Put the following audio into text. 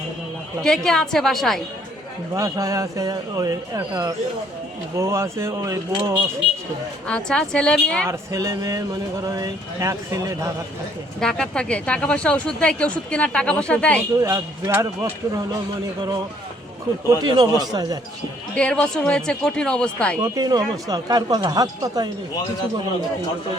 কে কে আছে বাসায়? বাসায় আছে ওই একটা বউ আছে, ওই বউ অসুস্থ। আচ্ছা, ছেলে মেয়ে? আর ছেলে মেয়ে মনে করো এই এক ছেলে ঢাকা থাকে। ঢাকার থাকে। টাকা পয়সা ওষুধ দেয় কি? ওষুধ কেনার টাকা পয়সা দেয়? আর 1.5 বছর হলো মনে করো খুব কঠিন অবস্থায় যাচ্ছে। 1.5 বছর হয়েছে কঠিন অবস্থায়। কঠিন অবস্থা, কার কথা হাত পাতাই নেই, কিছু করবো না।